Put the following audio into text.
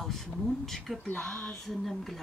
Aus mundgeblasenem Glas.